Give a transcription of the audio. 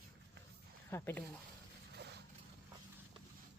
พาไปดู